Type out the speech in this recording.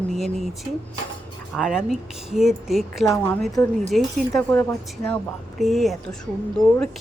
নিয়ে নিয়েছি। আর আমি খেয়ে দেখলাম, আমি তো নিজেই চিন্তা করে পাচ্ছি না, বাপরে এত সুন্দর।